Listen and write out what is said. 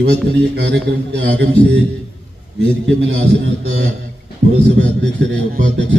ಇವತ್ತಿನ ಈ ಕಾರ್ಯಕ್ರಮಕ್ಕೆ ಆಗಮಿಸಿ ವೇದಿಕೆ ಮೇಲೆ ಆಸೀನರಾದ ಪುರಸಭೆ ಅಧ್ಯಕ್ಷರೇ, ಉಪಾಧ್ಯಕ್ಷ.